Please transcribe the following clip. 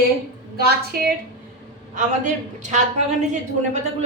গাছের আমাদের ছাদ বাগানে যে ধনে পাতাগুলো।